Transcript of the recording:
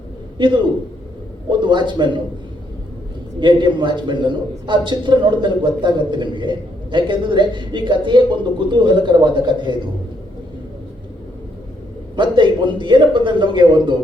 ಇದು ಒಂದು watchman, ATM ವಾಚ್ಮ್ಯಾನನ್ನು. ಆ ಚಿತ್ರ ನೋಡಿದ್ಮೇಲೆ ಗೊತ್ತಾಗುತ್ತೆ ನಿಮಗೆ. ಯಾಕೆಂದರೆ ಈ ಕಥೆಯೇ ಒಂದು ಕುತೂಹಲಕರವಾದ ಕಥೆ ಇದು. ಮತ್ತೆ ಒಂದು ಏನಪ್ಪ ಅಂದ್ರೆ ನಮಗೆ ಒಂದು.